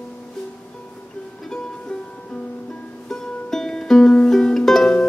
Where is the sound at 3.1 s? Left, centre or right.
Centre.